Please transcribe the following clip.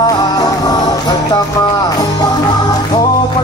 Tama.